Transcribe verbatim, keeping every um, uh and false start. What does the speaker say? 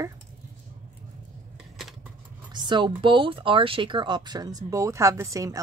So both are shaker options. Both have the same